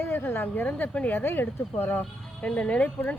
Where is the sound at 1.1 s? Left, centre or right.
Left.